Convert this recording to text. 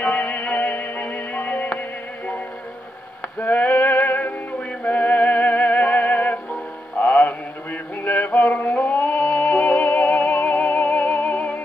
Then we met, and we've never known.